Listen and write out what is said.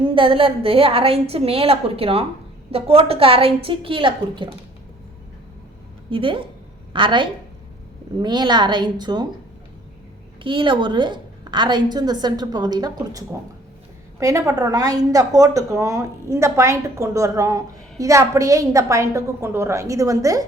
இந்த இதிலேருந்து அரை இன்ச்சு மேலே குறிக்கிறோம். இந்த கோட்டுக்கு அரை இன்ச்சு கீழே குறிக்கிறோம். இது அரை மேலே அரை இன்ச்சும் கீழே ஒரு அரை இன்ச்சும் இந்த சென்ட்ரு பகுதியில் குறிச்சிக்குவோங்க. இப்போ என்ன பண்ணுறோன்னா இந்த கோட்டுக்கும் இந்த பாயிண்ட்டுக்கு கொண்டு வர்றோம். இதை அப்படியே இந்த பாயிண்ட்டுக்கு கொண்டு வர்றோம். இது வந்து